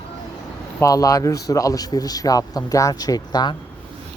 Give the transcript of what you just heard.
Vallahi bir sürü alışveriş yaptım gerçekten.